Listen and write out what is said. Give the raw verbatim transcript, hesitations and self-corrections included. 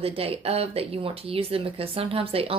The day of that you want to use them, because sometimes they